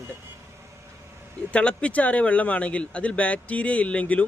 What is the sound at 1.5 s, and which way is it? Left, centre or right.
Speech, centre.